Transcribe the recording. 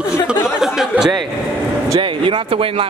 Jay, you don't have to wait in line.